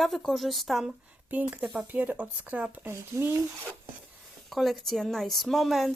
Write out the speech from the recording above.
Ja wykorzystam piękne papiery od Scrap and Me, kolekcja Nice Moments.